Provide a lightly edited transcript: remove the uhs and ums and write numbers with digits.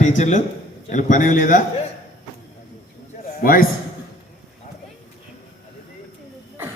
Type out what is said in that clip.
టీచర్లు? ఇలా పని లేదా బాయ్స్?